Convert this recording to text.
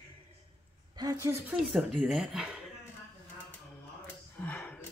Patches, please don't do that.